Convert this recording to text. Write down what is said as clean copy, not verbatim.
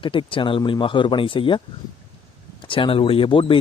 Tech channel மூலியமாக விற்பனை செய்ய சேனலுடைய போட்.